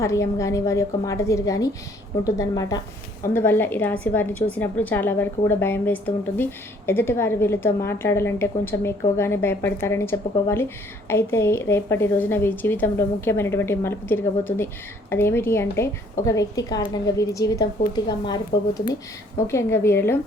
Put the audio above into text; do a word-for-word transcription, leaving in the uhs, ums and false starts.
కానీ వారి యొక్క మాట తీరు కానీ ఉంటుందన్నమాట. అందువల్ల ఈ రాశి వారిని చూసినప్పుడు చాలా వరకు కూడా భయం వేస్తూ ఉంటుంది. ఎదుటివారు వీళ్ళతో మాట్లాడాలంటే కొంచెం ఎక్కువగానే భయపడతారని చెప్పుకోవాలి. అయితే రేపటి రోజున వీరి జీవితంలో ముఖ్యమైనటువంటి మలుపు తిరగబోతుంది. అదేమిటి అంటే ఒక వ్యక్తి కారణంగా వీరి జీవితం పూర్తిగా మారిపోబోతుంది. ముఖ్యంగా వీరిలో.